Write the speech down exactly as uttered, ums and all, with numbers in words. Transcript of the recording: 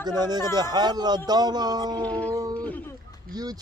の猫でハローどうも。